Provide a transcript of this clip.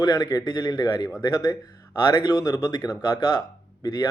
പോലെയാണ് KT ജലീലിന്റെ കാര്യം. അദ്ദേഹത്തെ ആരെങ്കിലും ഒന്ന് നിർബന്ധിക്കണം, കാക്ക ബിരിയാണി.